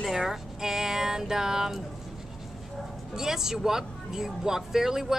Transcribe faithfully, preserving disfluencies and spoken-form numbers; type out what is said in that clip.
There, and um, yes, you walk you walk fairly well.